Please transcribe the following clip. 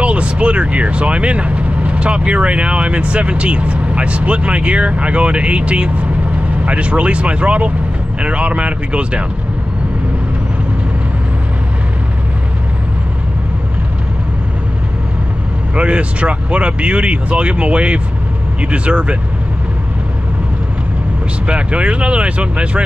Called a splitter gear. So I'm in top gear right now. I'm in 17th. I split my gear. I go into 18th. I just release my throttle and it automatically goes down. Look at this truck. What a beauty. Let's all give him a wave. You deserve it. Respect. Oh, here's another nice one. Nice right